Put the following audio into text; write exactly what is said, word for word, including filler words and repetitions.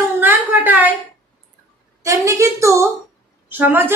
উন্নয়ন ঘটায়, তেমনি কিন্তু সমাজে।